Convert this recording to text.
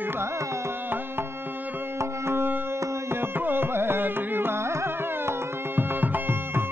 வருவாரோ, எப்போ வருவாரோ?